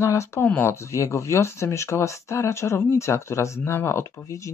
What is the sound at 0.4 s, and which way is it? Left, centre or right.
Speech, left.